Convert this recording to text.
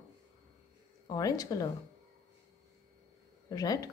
Orange color, red.